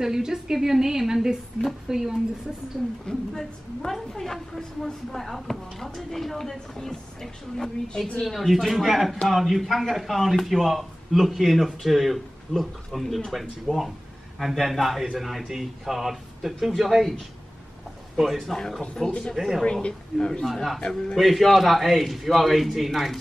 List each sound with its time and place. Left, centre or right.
0.0 s a woman's voice: centre
3.1 s a woman's voice: centre
13.7 s a woman's voice: centre
14.4 s a man's voice: centre
18.2 s a man's voice: centre
19.0 s a woman's voice: centre
19.3 s a man's voice: centre
19.6 s speech: left
20.4 s a man's voice: centre